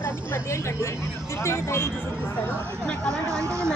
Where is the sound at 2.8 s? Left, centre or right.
Centre.